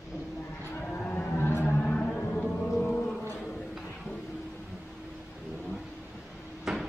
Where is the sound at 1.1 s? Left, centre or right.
Left.